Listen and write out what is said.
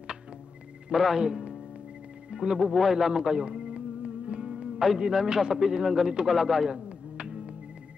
Marahil, kung nabubuhay lamang kayo, ay hindi namin sasapitin ng ganitong kalagayan.